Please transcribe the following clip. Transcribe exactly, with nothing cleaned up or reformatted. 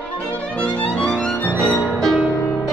(no speech)